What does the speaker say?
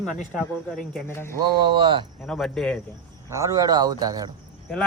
મનીષ ઠાકોર કરીને કેમેરા. વો વો વો. એનો બર્થડે છે ત્યાં. સારું, હેડો, આવું તારે, હેડો. પેલા.